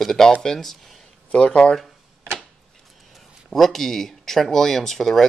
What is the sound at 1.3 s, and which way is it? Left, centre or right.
Speech, left.